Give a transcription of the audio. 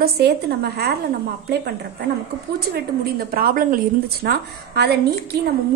சேர்த்து நம்ம ஹேரில் நம்ம அப்ளை பண்ணுறப்ப நமக்கு பூச்சி வெட்டு முடி இந்த ப்ராப்ளங்கள் இருந்துச்சுன்னா அதை நீக்கி நம்ம.